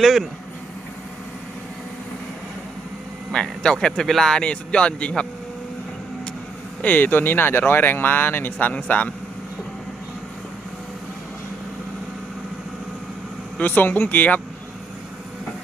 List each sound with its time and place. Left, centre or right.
0.0 s speech: centre
3.3 s speech: centre
6.8 s speech: left
8.7 s speech: left
13.6 s speech: left